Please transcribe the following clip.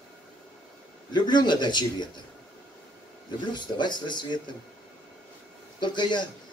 Люблю на даче лето. Люблю вставать с рассветом. Только я